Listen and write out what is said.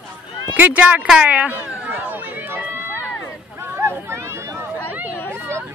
Good job, Kaya.